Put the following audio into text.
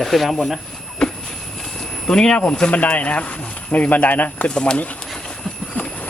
จะขึ้นไปข้างบนนะ ตัวนี้นะผมขึ้นบันไดนะครับ ไม่มีบันไดนะ ขึ้นประมาณนี้